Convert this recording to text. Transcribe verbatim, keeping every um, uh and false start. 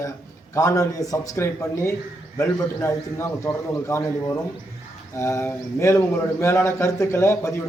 காணொலியை சப்ஸ்கிரைப் பண்ணி bell button அழுத்தினா உங்களுக்கு தொடர்ந்து உங்களுக்கு காணொலி வரும். அஹ் மேலும் உங்களுடைய மேலான கருத்துக்களை பதிவு.